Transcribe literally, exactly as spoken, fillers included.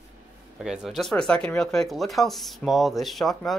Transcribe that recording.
Okay, so just for a second real quick, look how small this shock mount